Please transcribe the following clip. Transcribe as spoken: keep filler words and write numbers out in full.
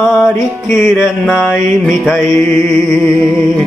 りきれないみたい。